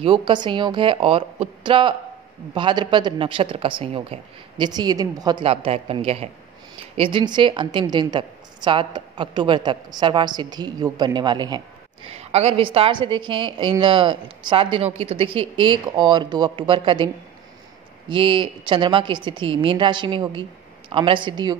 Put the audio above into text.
योग का संयोग है और उत्तरा भाद्रपद नक्षत्र का संयोग है, जिससे ये दिन बहुत लाभदायक बन गया है। इस दिन से अंतिम दिन तक 7 अक्टूबर तक सर्वार्थ सिद्धि योग बनने वाले हैं। अगर विस्तार से देखें इन 7 दिनों की, तो देखिए 1 और 2 अक्टूबर का दिन ये चंद्रमा की स्थिति मीन राशि में होगी, अमृत सिद्धि योग।